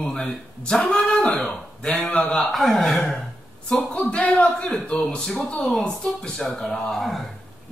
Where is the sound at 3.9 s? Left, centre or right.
Left; by 7.2 s centre.